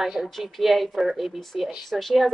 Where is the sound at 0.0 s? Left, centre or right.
Centre.